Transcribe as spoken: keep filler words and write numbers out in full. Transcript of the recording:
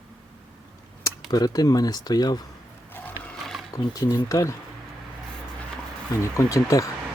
Перед тим в мене стояв Continental, а ні, Contentech.